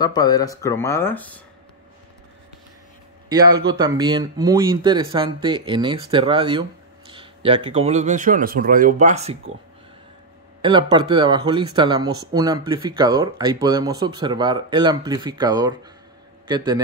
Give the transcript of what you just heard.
Tapaderas cromadas. Y algo también muy interesante en este radio, ya que como les menciono, es un radio básico. En la parte de abajo le instalamos un amplificador. Ahí podemos observar el amplificador que tenemos.